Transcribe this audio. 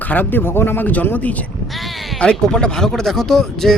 খারাপ দিয়ে ভগবান আমাকে জন্ম দিয়েছে? আরে কপালটা ভালো করে দেখো তো, যে।